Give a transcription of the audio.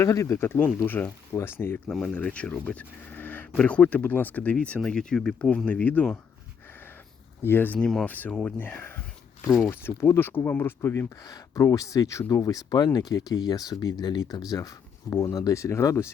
Взагалі Декатлон дуже класні, як на мене, речі робить. Переходьте, будь ласка, дивіться на YouTube повне відео. Я знімав сьогодні. Про ось цю подушку вам розповім, про ось цей чудовий спальник, який я собі для літа взяв, бо на 10 градусів.